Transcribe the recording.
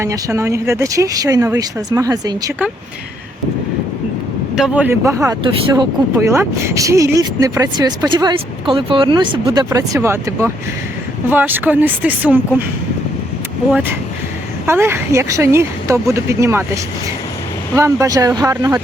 Шановні глядачі, щойно вийшла з магазинчика. Доволі багато всього купила. Ще й ліфт не працює. Сподіваюсь, коли повернуся, буде працювати, бо важко нести сумку. От. Але якщо ні, то буду підніматись. Вам бажаю гарного.